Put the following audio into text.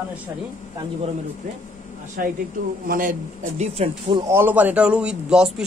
শাড়ি কাঞ্জিবরমের উপরে, আর শাড়িটা একটু মানে ডিফারেন্ট, ফুল অল ওভার। এটা হলো with blouse piece.